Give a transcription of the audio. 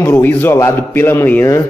Ombro isolado pela manhã.